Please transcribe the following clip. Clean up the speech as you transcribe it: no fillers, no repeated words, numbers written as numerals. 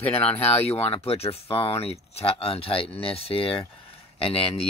Depending on how you want to put your phone, you untighten this here. And then